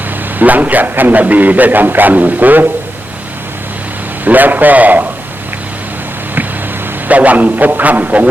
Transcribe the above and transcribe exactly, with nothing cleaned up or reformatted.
หลังจากท่านนบีได้ทำการวุกูฟ แล้วก็ ตะวันพบค่ำของ